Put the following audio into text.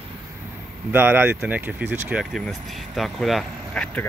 Da radite neke fizičke aktivnosti. Tako da, eto ga.